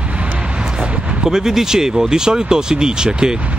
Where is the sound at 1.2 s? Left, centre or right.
Centre.